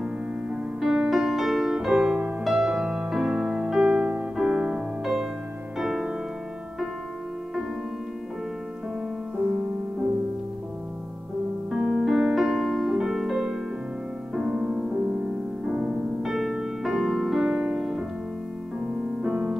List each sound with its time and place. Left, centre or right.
0.0 s music: centre
4.5 s piano: centre
5.0 s music: centre
11.7 s piano: centre
14.3 s music: centre
16.2 s music: centre
19.2 s music: centre